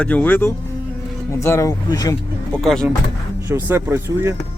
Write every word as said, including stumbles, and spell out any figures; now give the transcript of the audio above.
Заднього виду. От зараз включимо, покажемо, що все працює.